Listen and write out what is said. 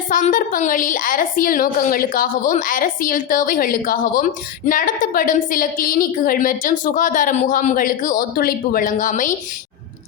சந்தர்ப்பங்களில் அரசியல் நோக்கங்களுக்காகவும் அரசியல் தேவைகளுக்காகவும் நடத்தப்படும் சில கிளினிக்குகள் மற்றும் சுகாதார முகாம்களுக்கு ஒத்துழைப்பு வழங்காமை.